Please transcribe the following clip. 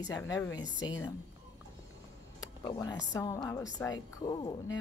I've never even seen them. But when I saw them, I was like, cool. Now